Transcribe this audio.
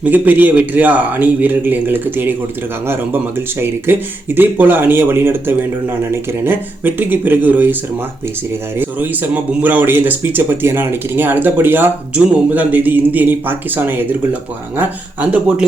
மிகப்பெரிய வெற்றியாக அணி வீரர்கள் எங்களுக்கு தேடி கொடுத்துருக்காங்க. ரொம்ப மகிழ்ச்சியாக இருக்குது. இதே போல் அணியை வழிநடத்த வேண்டும்னு நான் நினைக்கிறேன்னு வெற்றிக்கு பிறகு ரோஹித் சர்மா பேசியிருக்காரு. ரோஹித் சர்மா பும்ராவுடைய இந்த ஸ்பீச்சை பற்றி என்ன நினைக்கிறீங்க? அடுத்தபடியாக ஜூன் 9ஆம் தேதி இந்திய அணி பாகிஸ்தானை எதிர்கொள்ள போகிறாங்க. அந்த போட்டியில்.